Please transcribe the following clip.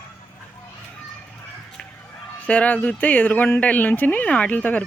సరే, చూస్తే ఎదురుగుండా నుంచి వాటితో.